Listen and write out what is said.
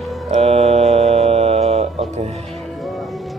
Oke.